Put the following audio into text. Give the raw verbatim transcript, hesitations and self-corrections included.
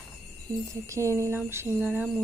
যে খেয়ে নিলাম সিঙ্গারা।